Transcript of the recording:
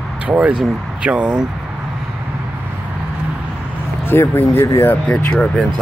Toys and junk. See if we can give you a picture of inside.